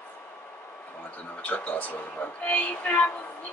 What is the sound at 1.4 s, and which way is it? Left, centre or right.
Speech, left.